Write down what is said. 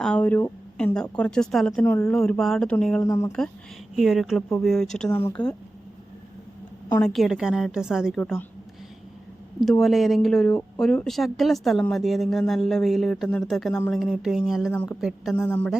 ആ ഒരു കുറച്ച് സ്ഥലത്തിനുള്ള ഒരുപാട് തുണികൾ നമുക്ക് ഈ ഒരു ക്ലിപ്പ് ഉപയോഗിച്ചിട്ട് നമുക്ക് ഉണക്കിയെടുക്കാനായിട്ട് സാധിക്കും കേട്ടോ. ഇതുപോലെ ഏതെങ്കിലും ഒരു ശകല സ്ഥലം മതി. ഏതെങ്കിലും നല്ല വെയിൽ കിട്ടുന്നിടത്തൊക്കെ നമ്മളിങ്ങനെ ഇട്ട് കഴിഞ്ഞാൽ നമുക്ക് പെട്ടെന്ന് നമ്മുടെ